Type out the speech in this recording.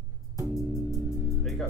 There you go.